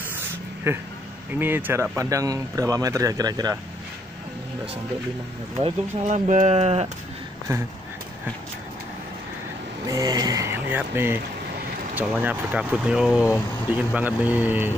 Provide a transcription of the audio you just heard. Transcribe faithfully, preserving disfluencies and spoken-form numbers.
Ini jarak pandang berapa meter ya kira-kira? Nggak sampai lima meter. Waalaikumsalam, Mbak. Nih, lihat nih. Colonya berkabut nih, Om. Dingin banget nih.